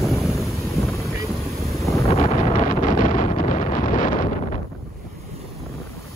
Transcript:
Okay.